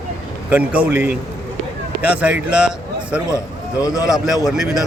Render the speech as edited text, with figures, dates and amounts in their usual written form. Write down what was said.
कणकवली या साईडला सर्व जवळजवळ आपल्या वरळी विधान.